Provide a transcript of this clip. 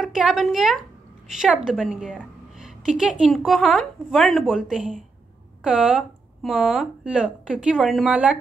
क्या बन गया? शब्द बन गया। ठीक है, इनको हम वर्ण बोलते हैं, क म ल, क्योंकि वर्णमाला।